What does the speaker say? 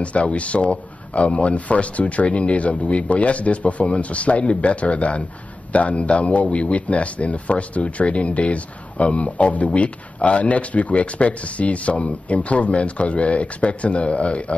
That we saw on first two trading days of the week. But yesterday's performance was slightly better than what we witnessed in the first two trading days of the week. Next week, we expect to see some improvements because we're expecting a